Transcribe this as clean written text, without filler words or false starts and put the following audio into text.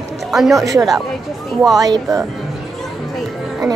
I'm not sure that why, but anyway.